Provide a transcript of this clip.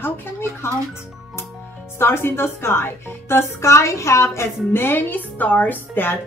How can we count stars in the sky? The sky have as many stars that